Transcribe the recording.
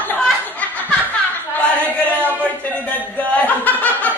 Parang ka na oportunidad doon.